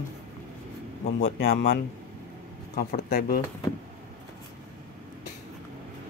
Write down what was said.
Membuat nyaman, comfortable.